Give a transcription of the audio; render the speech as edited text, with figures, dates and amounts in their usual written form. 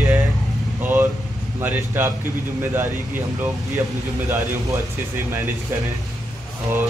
है और हमारे स्टाफ की भी जिम्मेदारी कि हम लोग भी अपनी जिम्मेदारियों को अच्छे से मैनेज करें और।